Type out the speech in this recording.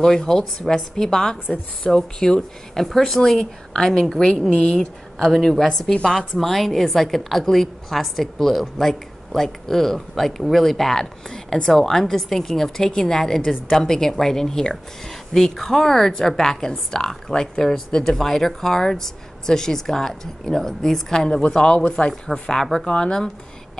Lori Holt's recipe box. It's so cute. And personally, I'm in great need of a new recipe box. Mine is like an ugly plastic blue, like really bad. And so I'm just thinking of taking that and just dumping it right in here. The cards are back in stock. Like there's the divider cards. So she's got, you know, these kind of with like her fabric on them.